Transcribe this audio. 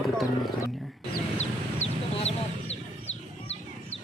Rebutan makannya.